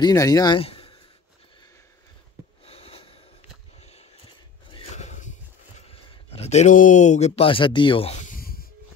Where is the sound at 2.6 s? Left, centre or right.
Left.